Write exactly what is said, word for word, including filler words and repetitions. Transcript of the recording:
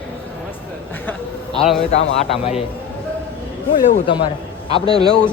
હાલો, મેં તો આમ આટા મારીએ. શું લેવું તમારે? આપણે લેવું.